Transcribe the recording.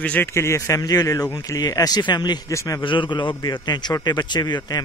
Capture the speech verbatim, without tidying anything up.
Visit के लिए, family वाले लोगों के लिए, ऐसी फैमिली जिसमें बुज़ुर्ग लोग भी होते हैं, छोटे बच्चे भी होते हैं।